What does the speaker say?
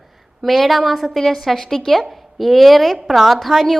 മേടമാസത്തിലെ ഷഷ്ടിക്ക് ഏറെ പ്രാധാന്യം.